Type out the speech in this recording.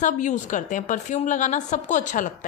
सब यूज़ करते हैं, परफ्यूम लगाना सबको अच्छा लगता है।